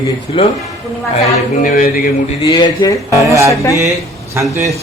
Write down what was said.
গেছিল, আর এই পূর্ণিমা এদিকে মুড়ি দিয়ে গেছে। আর আজকে শান্ত।